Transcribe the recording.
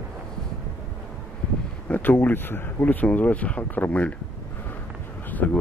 Это улица. Улица называется Хакармель.